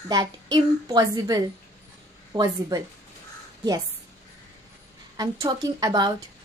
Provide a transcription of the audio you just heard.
That impossible possible. Yes, I'm talking about